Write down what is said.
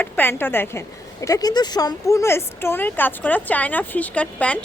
প্যান্টটা দেখেন, এটা কিন্তু সম্পূর্ণ স্টোনের কাজ করা চায়না ফিশ কাট প্যান্ট।